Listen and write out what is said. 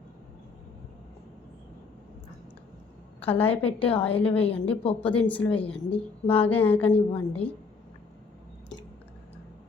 కళాయి పెట్టి ఆయిల్ వేయండి, పప్పు దినుసులు వేయండి, బాగా ఏగనివ్వండి.